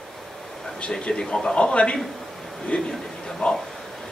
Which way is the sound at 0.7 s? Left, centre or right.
Left.